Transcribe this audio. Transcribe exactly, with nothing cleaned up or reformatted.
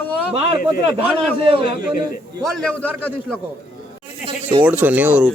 બાર કોથળા ધાણા છે હવે. કોણ લેવું? દ્વારકાધીશ લોકો. સોળસો નેવું.